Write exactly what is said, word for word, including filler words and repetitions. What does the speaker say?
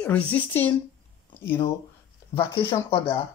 Resisting, you know, vacation order.